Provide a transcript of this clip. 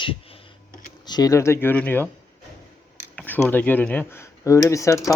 Şeyler de görünüyor. Şurada görünüyor. Öyle bir sert.